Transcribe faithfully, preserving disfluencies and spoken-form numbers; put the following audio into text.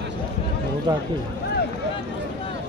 Рӯдакӣ.